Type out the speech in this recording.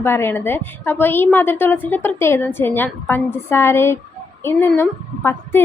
പറയണത്. അപ്പോൾ ഈ മധുര തുളസിയുടെ പ്രത്യേകത എന്ന് വെച്ച് കഴിഞ്ഞാൽ പഞ്ചസാരയിൽ നിന്നും 10